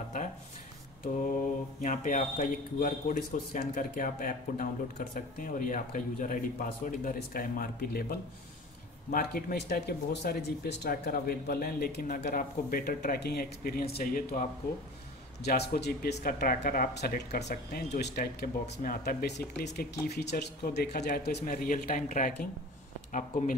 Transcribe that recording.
आता है। तो यहाँ पे आपका ये QR code, इसको स्कैन करके आप ऐप को डाउनलोड कर सकते हैं। और ये आपका user ID password, इधर इसका MRP label. Market में इस टाइप के बहुत सारे GPS tracker available हैं, लेकिन अगर आपको better trekking experience चाहिए तो आपको जास्को GPS का ट्रैकर आप सेलेक्ट कर सकते हैं, जो इस टाइप के बॉक्स में आता है। बेसिकली इसके की फीचर्स को देखा जाए तो इसमें real time trekking आपको मिल।